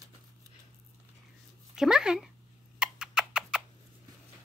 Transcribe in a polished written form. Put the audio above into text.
Come on.